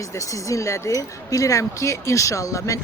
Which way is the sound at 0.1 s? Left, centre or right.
Left.